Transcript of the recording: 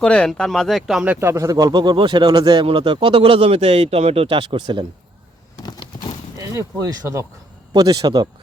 করেন, তার মাঝে একটু আমরা একটু আপনার সাথে গল্প করব। সেটা হলো যে মূলত কতগুলো জমিতে এই টমেটো চাষ করছিলেন? এই 25 শতক। 25 শতক।